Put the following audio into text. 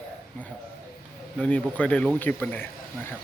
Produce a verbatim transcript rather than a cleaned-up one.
นะครับ เดี๋ยวนี้บ่ค่อยได้ลงคลิปปานใดนะครับ